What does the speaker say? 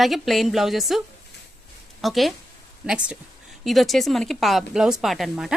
అలాగే plain blouses. Okay, next ఇది వచ్చేసి మనకి బ్లౌజ్ పార్ట్ అనమాట.